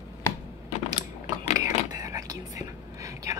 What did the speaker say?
Como que ya no te da la quincena. Ya no.